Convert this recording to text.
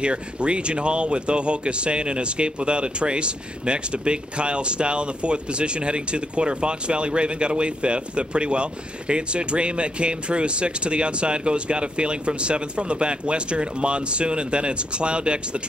Here, Region Hall with Ohoka Sane and Escape Without a Trace. Next to Big Kyle Style in the fourth position, heading to the quarter. Fox Valley Raven got away fifth pretty well. It's a Dream Came True. Six to the outside goes Got a Feeling from seventh. From the back, Western Monsoon, and then it's Cloudex, the